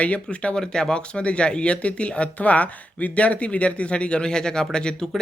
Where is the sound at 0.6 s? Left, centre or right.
Centre.